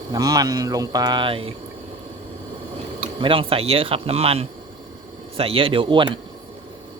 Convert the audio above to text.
น้ำมันลงไป ไม่ต้องใส่เยอะครับ น้ำมัน ใส่เยอะเดี๋ยวอ้วน